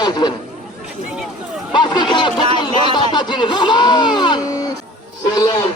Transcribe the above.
আসবেন। আজকের খেলার প্রথম গোলদাতা যিনি রহমান চলে।